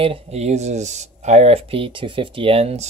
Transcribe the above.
It uses IRFP 250Ns.